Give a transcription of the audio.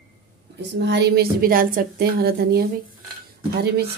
इसमें हरी मिर्च भी डाल सकते हैं, हरा धनिया भी, हरी मिर्च।